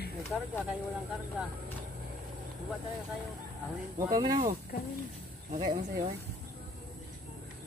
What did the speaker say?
May karga, kayo walang karga. Buba talaga kayo. Ahunin ko. O kami na mo. Kami na. Okay, man sa'yo ay.